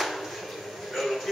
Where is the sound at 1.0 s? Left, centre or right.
Centre.